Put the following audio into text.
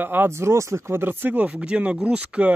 От взрослых квадроциклов, где нагрузка